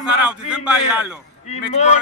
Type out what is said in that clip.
Ότι δεν πάει άλλο. Με την